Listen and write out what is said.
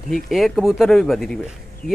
ठीक, एक कबूतर भी बदरी। ये।